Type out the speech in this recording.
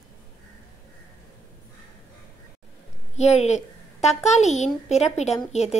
7. தக்காளியின் பிறப்பிடம் எது?